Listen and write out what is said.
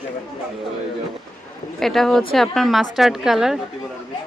এটা হচ্ছে আপনার মাস্টার্ড কালার।